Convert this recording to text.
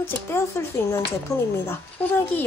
떼어 쓸 수 있는 제품입니다. 소색이.